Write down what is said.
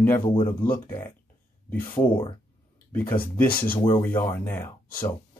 Never would have looked at before, because this is where we are now. So.